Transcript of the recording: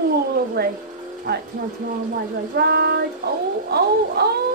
Lovely. Right, come on, come on, wide, wide, wide. Oh, oh, oh.